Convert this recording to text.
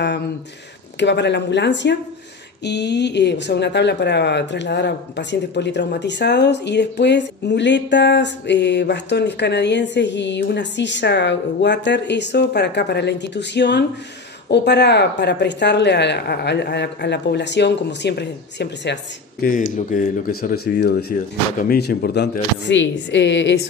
Que va para la ambulancia y, o sea, una tabla para trasladar a pacientes politraumatizados y después muletas, bastones canadienses y una silla water, eso para acá, para la institución o para prestarle a la población como siempre, siempre se hace. ¿Qué es lo que se ha recibido, decías? Una camilla importante. Sí, es.